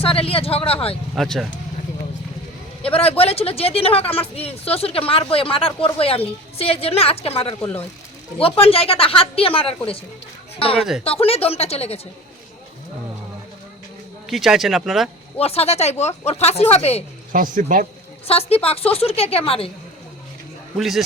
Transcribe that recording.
সংসারে নিয়ে ঝগড়া হয়। আচ্ছা। এবার ওই বলেছিল যেদিন হোক আমার শ্বশুরকে মারবো, মার্ডার করবোই আমি, সেই জন্য আজকে মার্ডার করলো। ওই গোপন জায়গাতে হাত দিয়ে মার্ডার করেছে। করেছে? তখনই দমটা চলে গেছে। কি চাইছেন আপনারা? ওর সাজা চাইবো, ওর ফাঁসি হবে। শাস্তি পাক। শাস্তি পাক, শ্বশুরকে কে মারে। পুলিশের।